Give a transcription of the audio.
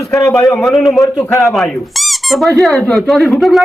ખરાબ આવ્યું, મનુનું મરચું ખરાબ આવ્યું. તો પછી ચોથી છૂટક.